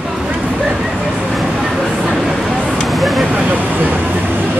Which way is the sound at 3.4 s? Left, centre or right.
Right.